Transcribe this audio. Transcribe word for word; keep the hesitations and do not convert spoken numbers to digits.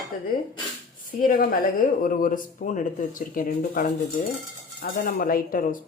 அடுத்தது சீரகம் மிளகு ஒரு ஒரு ஸ்பூன் எடுத்து வச்சுருக்கேன், ரெண்டும் கலந்தது. அதை நம்ம லைட்டாக ரோஸ்ட்.